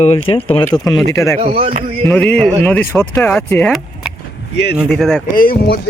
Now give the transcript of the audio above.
বলছে তোমরা ততক্ষণ নদীটা দেখো, নদীর স্রোতটা আছে। হ্যাঁ, নদীটা দেখো। এই মধ্যে।